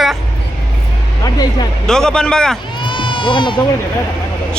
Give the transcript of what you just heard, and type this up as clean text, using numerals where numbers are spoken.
दोघं पण बघा. दोघांना जवळ घ्या.